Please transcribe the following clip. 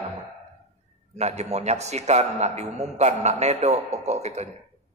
Nak jemo nyaksikan, nak diumumkan, nak nedo, pokok kitonyo.